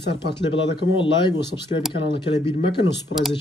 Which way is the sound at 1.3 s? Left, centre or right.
Centre.